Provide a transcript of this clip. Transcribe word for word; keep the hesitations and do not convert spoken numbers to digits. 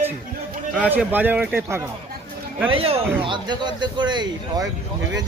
আজকে বাজার অনেকটাই ফাঁকা। ওই অর্ধেক অর্ধেক করেই সবাই ভেবে।